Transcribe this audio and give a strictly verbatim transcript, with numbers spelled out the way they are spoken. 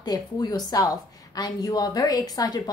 There for yourself and you are very excited by.